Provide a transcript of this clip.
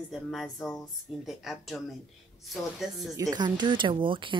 The muscles in the abdomen. So this is you can do the walking.